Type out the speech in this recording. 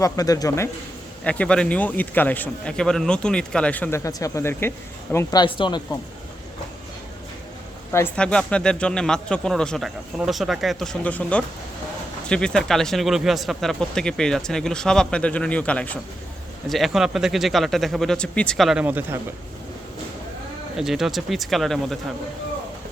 আপনাদের জন্য একেবারে নিউ ঈদ কালেকশন, একেবারে নতুন ঈদ কালেকশন দেখাচ্ছি আপনাদেরকে এবং প্রাইসটা অনেক কম। প্রাইস থাকবে আপনাদের জন্য মাত্র 1500 টাকা। 1500 টাকা এত সুন্দর সুন্দর থ্রি পিসের কালেকশনগুলো ভিউয়ার্স আপনারা প্রত্যেকে পেয়ে যাচ্ছেন। এগুলো সব আপনাদের জন্য নিউ কালেকশন। যে এখন আপনাদেরকে যে কালারটা দেখাবো এটা হচ্ছে পিচ কালারের মধ্যে থাকবে। এই যে এটা হচ্ছে পিচ কালারের মধ্যে থাকবে।